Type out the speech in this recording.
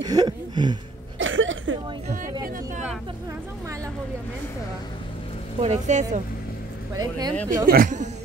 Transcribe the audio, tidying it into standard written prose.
Qué bonito se ve aquí, No todas las personas son malas, obviamente, va. Por exceso. Por ejemplo.